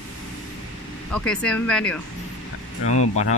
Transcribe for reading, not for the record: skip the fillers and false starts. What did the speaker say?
Okay, same value. 然后把它。